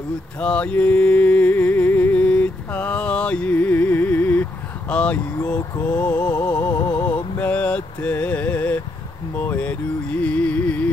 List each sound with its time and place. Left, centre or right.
0.4 s music: centre
6.6 s music: left
7.3 s vehicle: centre
9.4 s music: left